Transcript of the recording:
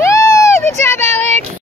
Woo! Good job, Alex.